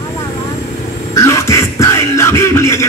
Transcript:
Lo que está en la Biblia, en el